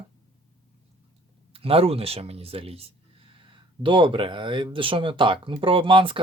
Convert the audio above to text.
На руни ще мені залізь. Добре, що ми так? Ну, про обман.